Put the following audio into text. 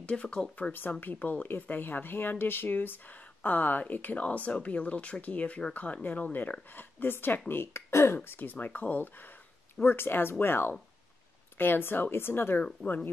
Difficult for some people if they have hand issues. It can also be a little tricky if you're a continental knitter. This technique, excuse my cold, works as well. And so it's another one you